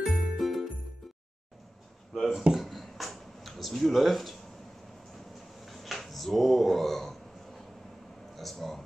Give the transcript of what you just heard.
Läuft. Das Video läuft. So. Erstmal.